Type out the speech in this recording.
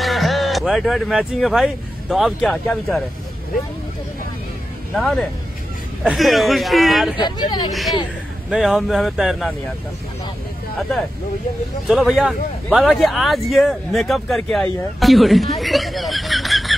White white matching है भाई। तो अब क्या क्या विचार है नहाने? नहीं, हमें तैरना नहीं आता। आता है? चलो भैया बाय बाकी आज ये मेकअप करके आई है।